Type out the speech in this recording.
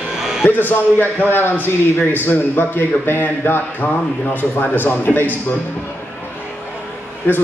Here's a song we got coming out on CD very soon, buckyeagerband.com. You can also find us on Facebook. This